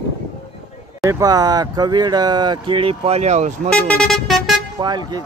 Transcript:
हे पहा, कवीड केळी पाली हाऊसमधून पालखी.